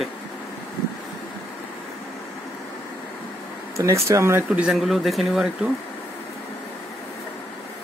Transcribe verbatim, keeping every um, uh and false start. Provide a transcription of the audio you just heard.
তো নেক্সট আমরা একটু ডিজাইনগুলো দেখে নিব আর একটু।